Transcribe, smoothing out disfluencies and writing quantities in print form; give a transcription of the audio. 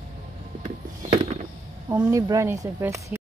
Omni brand is the best.